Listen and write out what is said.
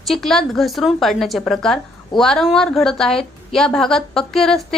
चिखलात घसरून पडण्याचे प्रकार वारंवार घडत आहेत. या भागात पक्के रस्ते.